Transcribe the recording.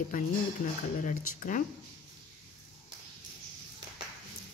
பண்ணி இதுக்கு நான் கலர் அடிச்சுக்கிறேன்.